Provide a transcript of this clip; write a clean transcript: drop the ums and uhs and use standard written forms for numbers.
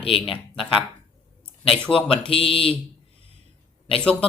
เองเนี่ยนะครับ ในช่วง